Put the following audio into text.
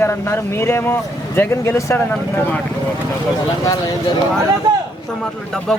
గారు అంటున్నారు, మీరేమో జగన్ గెలుస్తాడని అంటున్నారు. మాటలు డబ్బా.